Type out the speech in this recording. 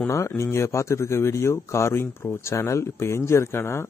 நீங்கள் பார்த்துட்டு இருக்க video carving bro channel. இப்போ எங்கே இருக்கேன்னா,